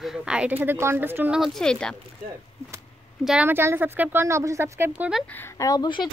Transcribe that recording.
আর এটার সাথে কন্ট্রাস্ট ওড়না হচ্ছে এটা। যারা আমার চ্যানেলটা সাবস্ক্রাইব করেন অবশ্যই সাবস্ক্রাইব করবেন, আর অবশ্যই।